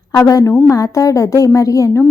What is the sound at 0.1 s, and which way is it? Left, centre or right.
A woman's voice, left.